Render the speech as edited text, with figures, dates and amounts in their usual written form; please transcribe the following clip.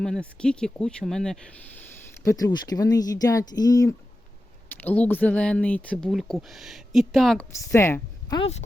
У мене скільки куч у мене петрушки. Вони їдять і лук зелений, цибульку. І так все. А в